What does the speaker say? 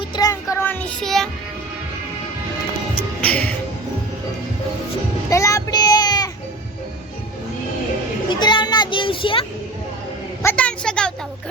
ઉત્તરાયણ કરવાની છે. પહેલા આપણે ઉત્તરાયણના દિવસે પતંગ સગાવતા હોય.